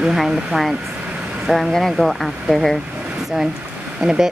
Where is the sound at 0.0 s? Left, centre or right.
Centre.